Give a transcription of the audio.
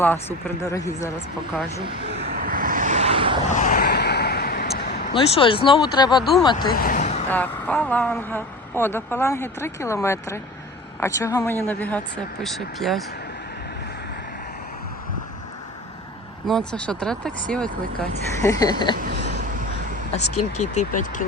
Супер дорогі, зараз покажу. Ну і що ж, знову треба думати. Так, Паланга. О, до Паланги 3 кілометри. А чого мені навігація пише 5? Ну, це що, треба таксі викликати. А скільки йти 5 кілометрів?